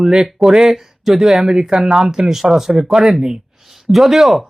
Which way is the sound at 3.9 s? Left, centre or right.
Centre.